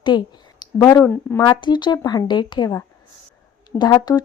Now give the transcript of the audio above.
ते भरून मातीचे भांडे ठेवा. धातू.